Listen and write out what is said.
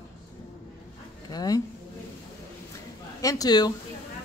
Okay. And two.